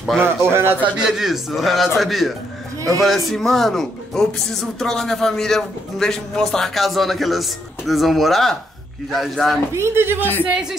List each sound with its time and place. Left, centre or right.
0.2 s speech: right
0.9 s a man's voice: centre
9.8 s speech: right
10.4 s speech: centre